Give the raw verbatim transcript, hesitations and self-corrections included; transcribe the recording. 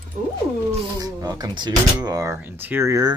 Ooh. Welcome to our interior.